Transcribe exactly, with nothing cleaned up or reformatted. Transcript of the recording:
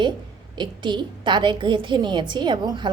একটি তারে গেঁথে নিয়েছি এবং।